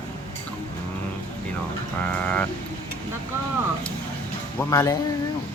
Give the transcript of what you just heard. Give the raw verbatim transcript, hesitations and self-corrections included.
อืมพี่น้องปาด แล้วก็ ว่ามาแล้ว